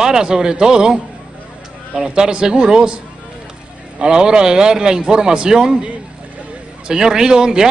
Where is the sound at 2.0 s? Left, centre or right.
Right.